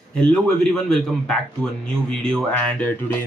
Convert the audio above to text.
Hello everyone, welcome back to a new video, and today